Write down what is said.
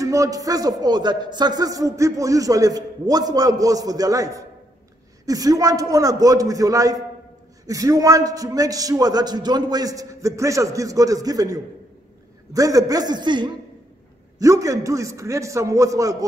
To note, first of all, that successful people usually have worthwhile goals for their life. If you want to honor God with your life, if you want to make sure that you don't waste the precious gifts God has given you, then the best thing you can do is create some worthwhile goals.